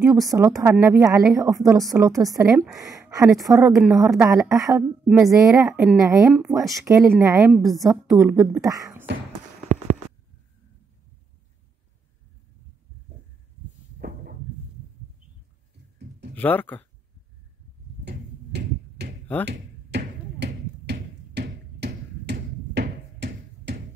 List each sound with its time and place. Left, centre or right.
0.0 s speech: centre
3.8 s speech: centre
13.9 s a sound: right
16.3 s speech: centre
18.0 s tick-tock: right
19.4 s a sound: right